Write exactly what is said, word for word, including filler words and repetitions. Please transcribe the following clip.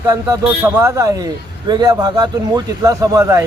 ठिकाणचा जो समाज आहे, वेगळ्या भागातून मूळ तिथला समाज आहे.